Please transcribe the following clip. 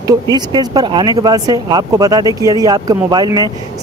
तो इस पेज पर आने के बाद से आपको बता दें कि यदि आपके मोबाइल में